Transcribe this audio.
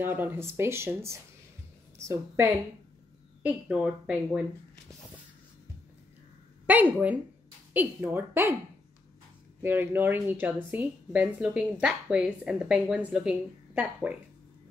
Out on his patience. So Ben ignored Penguin. Penguin ignored Ben. They're ignoring each other. See, Ben's looking that way and the penguin's looking that way.